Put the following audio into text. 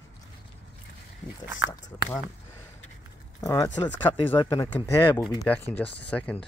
That's stuck to the plant. Alright, so let's cut these open and compare. We'll be back in just a second.